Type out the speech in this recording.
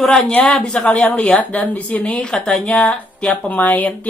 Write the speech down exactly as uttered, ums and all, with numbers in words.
Aturannya bisa kalian lihat, dan di sini katanya tiap pemain.